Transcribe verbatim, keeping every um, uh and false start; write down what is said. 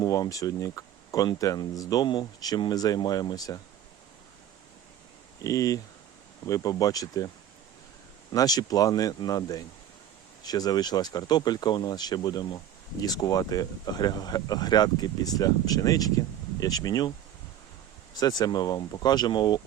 Вам сьогодні контент з дому, чим ми займаємося. І ви побачите наші плани на день. Ще залишилась картопелька у нас, ще будемо дискувати гря- грядки після пшенички, ячменю. Все це ми вам покажемо.